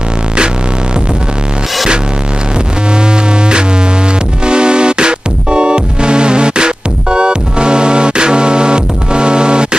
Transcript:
(no speech)